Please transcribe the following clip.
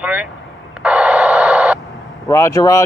Roger, roger.